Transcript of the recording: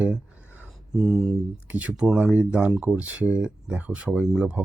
কিছু প্রণামী দান করছে। দেখো সবাই মিলে।